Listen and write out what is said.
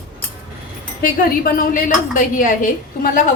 हे घरी बनवलेलंच दही आहे. तुम्हाला हवं.